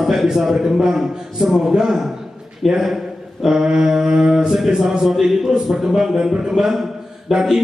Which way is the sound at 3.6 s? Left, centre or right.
Right.